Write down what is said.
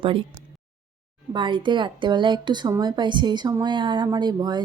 পারি। বাড়িতে রাত্রেবেলা একটু সময় পাই, সেই সময় আর আমার এই ভয়েস।